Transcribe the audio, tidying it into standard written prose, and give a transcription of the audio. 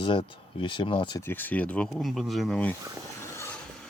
Z18XE двигун бензиновий.